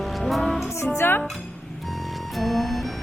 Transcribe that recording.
와, 진짜?